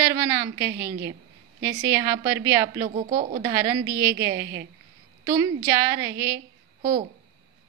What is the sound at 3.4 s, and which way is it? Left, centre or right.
A woman's voice, centre.